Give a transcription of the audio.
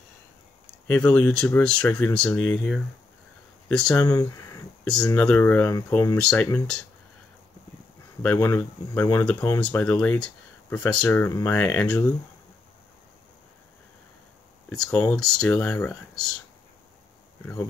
Hey fellow YouTubers, Strike Freedom 78 here. This time, this is another poem recitement by one of the poems by the late Professor Maya Angelou. It's called Still I Rise. I hope